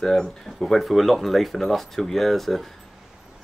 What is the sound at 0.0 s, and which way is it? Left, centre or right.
A man's voice, centre.